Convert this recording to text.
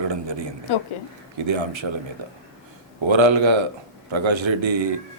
జరిగింది. ఇదే అంశాల మీద ఓవరాల్గా ప్రకాష్ రెడ్డి.